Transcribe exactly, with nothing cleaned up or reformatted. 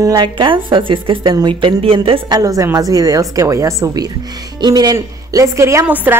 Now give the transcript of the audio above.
La casa, así es que estén muy pendientes a los demás videos que voy a subir. Y miren, les quería mostrar.